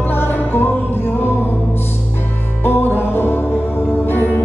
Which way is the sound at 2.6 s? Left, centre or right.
Left.